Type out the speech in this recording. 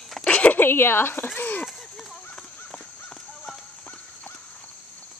Yeah.